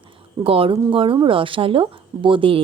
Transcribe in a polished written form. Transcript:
গরম গরম রসালো বোঁদে।